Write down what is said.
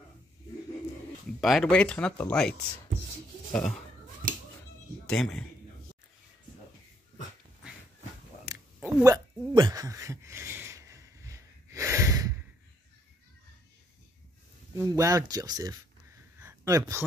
By the way, turn up the lights. Oh. Damn it. Wow, Joseph. I